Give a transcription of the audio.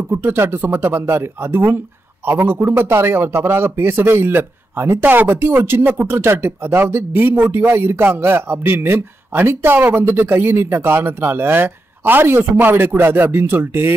குற்றச்சாட்டு சுமத்த வந்தாரு. அதுவும் அவங்க குடும்பத்தாரை அவர் தவறாக பேசவே இல்லை. அனிதாவை பத்தி ஒரு சின்ன குற்றச்சாட்டு, அதாவது டிமோட்டிவா இருக்காங்க அப்படின்னு அனிதாவை வந்துட்டு கையை நீட்டின காரணத்தினால ஆரிய சும்மா விடக்கூடாது அப்படின்னு சொல்லிட்டு.